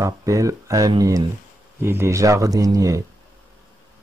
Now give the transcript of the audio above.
S'appelle Amine. Il est jardinier.